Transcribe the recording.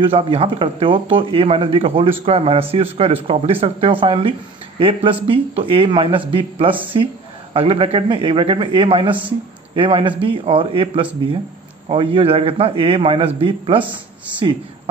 Use आप यहाँ पे करते हो तो ए माइनस बी का whole square minus c square, इसको आप लिख सकते हो फाइनली ए प्लस बी तो a minus b plus c, अगले ब्रैकेट में एक ब्रैकेट में a minus c, a minus b और ए प्लस बी है, और ये हो जाएगा कितना a minus b plus c।